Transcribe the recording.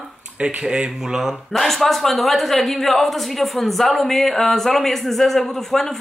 AKA Mulan. Nein, Spaß, Freunde. Heute reagieren wir auf das Video von Salome. Salome ist eine sehr, sehr gute Freundin.